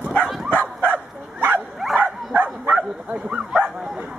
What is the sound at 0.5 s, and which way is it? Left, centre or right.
Bow-wow, left.